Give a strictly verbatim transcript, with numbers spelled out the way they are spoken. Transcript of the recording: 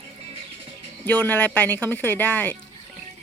โยนอะไรไปนี่เขาไม่เคยได้